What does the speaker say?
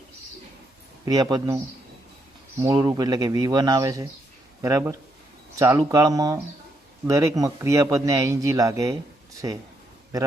ક્રિયાપદનું મૂળ રૂપ એટલે કે V1 આવે છે, બરાબર? ચાલુ કાળમાં દરેકમાં ક્રિયાપદને આઈએનજી લાગે છે. બરાબર.